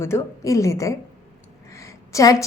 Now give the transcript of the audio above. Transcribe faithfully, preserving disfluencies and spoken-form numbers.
ಇಲ್ಲಿದೆ. ಚಾಟ್.